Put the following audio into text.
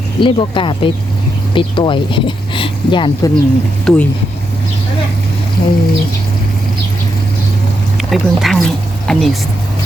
เลยบ่กล้าไปต่อย ย่านเพิ่นตุย เออ ไปเบิ่งทางนี้ อันนี้